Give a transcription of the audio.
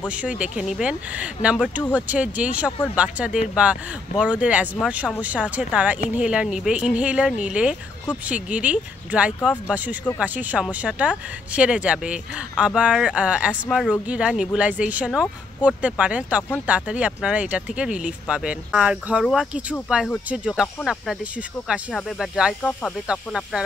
অবশ্যই দেখে নেবেন। নাম্বার 2 হচ্ছে যেই সকল বাচ্চাদের বা বড়দের অ্যাজমার সমস্যা আছে তারা ইনহেলার নিবে। ইনহেলার নিলে খুব শিগগিরই ড্রাই কফ বা শুষ্ক কাশির সমস্যাটা সেরে যাবে। আবার অ্যাজমার রোগীরা নেবুলাইজেশনও করতে পারেন, তখন তাড়াতাড়ি আপনারা এটা থেকে রিলিফ পাবেন। আর ঘরোয়া কিছু উপায় হচ্ছে, যখন আপনাদের শুষ্ক কাশি হবে বা ড্রাই কফ হবে তখন আপনারা